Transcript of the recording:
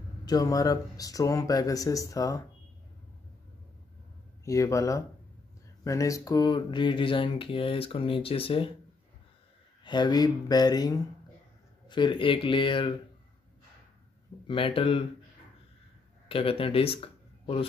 जो हमारा storm Pegasus था ये वाला, मैंने इसको रीडिज़ाइन किया है। इसको नीचे से हैवी बेरिंग, फिर एक लेयर मेटल क्या कहते हैं डिस्क, और।